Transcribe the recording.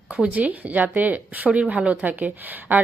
খুঁজি যাতে শরীর ভালো থাকে। আর।